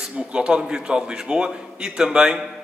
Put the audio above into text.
Facebook do Autódromo Virtual de Lisboa e também